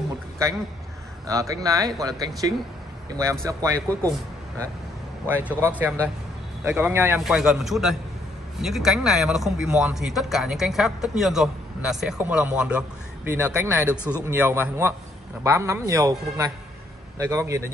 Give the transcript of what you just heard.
Một cánh cánh lái gọi là cánh chính, nhưng mà em sẽ quay cuối cùng. Đấy, quay cho các bác xem đây. Đây các bác nha, em quay gần một chút đây. Những cái cánh này mà nó không bị mòn thì tất cả những cánh khác tất nhiên rồi là sẽ không bao giờ mòn được, vì là cánh này được sử dụng nhiều mà, đúng không ạ? Bám nắm nhiều khu vực này. Đây các bác nhìn thấy.